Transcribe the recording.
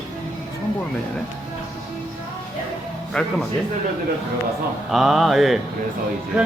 처음 보는 메뉴네. 깔끔하게. 샐러드가 들어가서 아, 예. 그래서 이제.